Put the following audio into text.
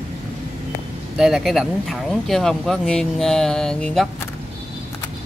Đây là cái rãnh thẳng chứ không có nghiêng góc.